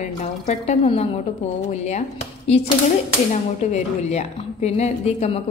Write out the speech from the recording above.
ഉണ്ടാവും, പെട്ടെന്നൊന്നും അങ്ങോട്ട് പോവില്ല. ഈച്ചകൾ പിന്നെ അങ്ങോട്ട് വരില്ല. പിന്നെ ഇതിലേക്ക് നമുക്ക്.